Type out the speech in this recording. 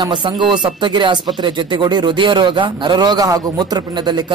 ನಮ್ಮ ಸಂಘವು ಸಪ್ತಗಿರಿ ಆಸ್ಪತ್ರೆಯ ಜೊತೆಗೂಡಿ ಹೃದಯ ರೋಗ, ನರರೋಗ ಹಾಗೂ ಮೂತ್ರಪಿಂಡದಲ್ಲಿ.